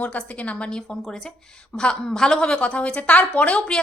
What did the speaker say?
ওর কাছ থেকে নাম্বার নিয়ে ফোন করেছে, ভালোভাবে কথা হয়েছে। তারপরেও প্রিয়া।